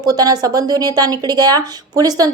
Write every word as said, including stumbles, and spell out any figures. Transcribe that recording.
પોતાના સંબંધીઓને ત્યાં નીકળી ગયા. પોલીસ તંત્ર.